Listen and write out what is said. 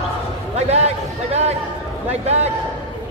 Leg back, leg back, leg back.